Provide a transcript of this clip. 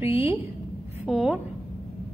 3, 4.